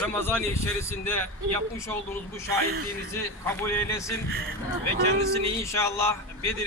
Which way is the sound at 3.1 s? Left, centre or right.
Centre.